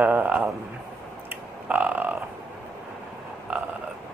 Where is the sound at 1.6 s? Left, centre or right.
Right.